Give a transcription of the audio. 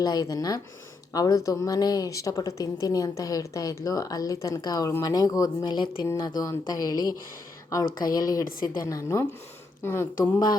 ಇದನ್ನು. ಅವಳು ತುಂಬಾ ಇಷ್ಟಪಟ್ಟು ತಿಂತೀನಿ ಅಂತ ಹೇಳ್ತಾಯಿದ್ಲು. ಅಲ್ಲಿ ತನಕ ಅವಳು ಮನೆಗೆ ಹೋದ್ಮೇಲೆ ತಿನ್ನೋದು ಅಂತ ಹೇಳಿ ಅವಳ ಕೈಯಲ್ಲಿ ಹಿಡಿಸಿದ್ದೆ ನಾನು. ತುಂಬ.